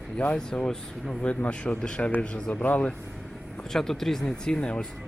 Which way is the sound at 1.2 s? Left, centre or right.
Left.